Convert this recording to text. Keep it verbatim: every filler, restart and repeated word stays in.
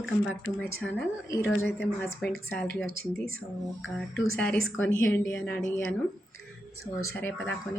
Welcome back to my channel. ఈరోజు అయితే మా హస్బెండ్కి శాలరీ వచ్చింది. సో ఒక టూ శారీస్ కొనియండి అని అడిగాను. సో సరే పదా కొని.